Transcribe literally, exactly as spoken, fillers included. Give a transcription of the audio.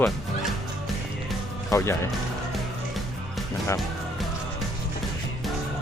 วน เขาใหญ่ นะครับ